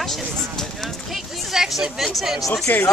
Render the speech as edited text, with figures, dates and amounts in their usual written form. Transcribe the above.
Hey, this is actually vintage. Okay.